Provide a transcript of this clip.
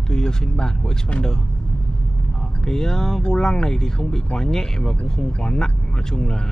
Tùy vào phiên bản của Xpander. Cái vô lăng này thì không bị quá nhẹ và cũng không quá nặng, nói chung là.